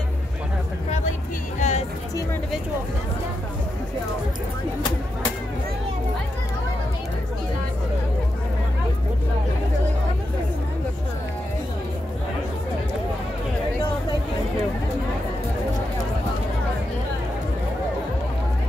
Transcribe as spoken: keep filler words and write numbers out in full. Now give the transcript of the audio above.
Probably P, uh, team or individual. Thank you.